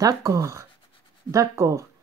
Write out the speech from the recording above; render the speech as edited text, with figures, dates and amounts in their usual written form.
D'accord, d'accord.